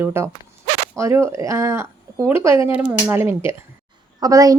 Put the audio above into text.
കേട്ടോ. ഒരു കൂടിപ്പോയി കഴിഞ്ഞാൽ ഒരു 3-4 മിനിറ്റ്. അപ്പോൾ അതാ. ഇനി.